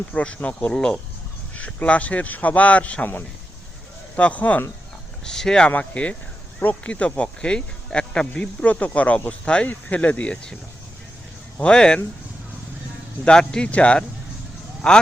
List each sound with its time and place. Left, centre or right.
0.1 s speech: centre
0.7 s speech: centre
1.5 s speech: left
5.2 s speech: centre
11.6 s speech: centre
13.2 s speech: centre